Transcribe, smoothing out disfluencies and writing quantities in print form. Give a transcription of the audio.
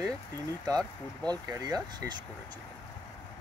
তিনি তার football career শেষ করেছিলেন।